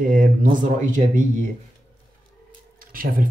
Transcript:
بنظرة إيجابية، شاف.